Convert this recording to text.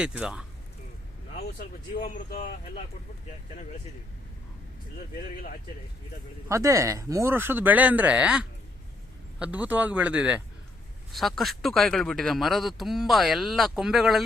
ಐತಿದು. ನಾವು ಸ್ವಲ್ಪ ಜೀವಾಮೃತ ಎಲ್ಲ ಕೊಟ್ಬಿಟ್ಟು ಚೆನ್ನಾಗಿ ಬೆಳೆಸಿದೀವಿ. ಎಲ್ಲ ಬೇರೆಯವರಿಗೆಲ್ಲ ಆಶ್ಚರ್ಯ, ಎಷ್ಟು ಗಿಡ ಬೆಳೆದಿದೆ. ಅದೇ 3 ವರ್ಷದ ಬೆಳೆ ಅಂದರೆ ಅದ್ಭುತವಾಗಿ ಬೆಳೆದಿದೆ. ಸಾಕಷ್ಟು ಕಾಯಿಗಳು ಬಿಟ್ಟಿದೆ. ಮರದ ತುಂಬ ಎಲ್ಲ ಕೊಂಬೆಗಳಲ್ಲಿ.